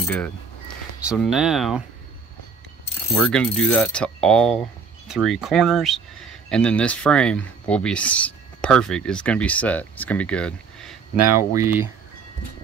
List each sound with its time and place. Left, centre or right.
0.0 s speech: centre
3.2 s mechanisms: centre
3.7 s speech: centre
11.2 s speech: centre